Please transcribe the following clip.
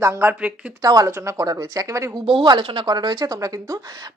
দাঙ্গার প্রেক্ষিতটাও আলোচনা করা রয়েছে, একেবারে হুবহু আলোচনা করা রয়েছে, তোমরা কিন্তু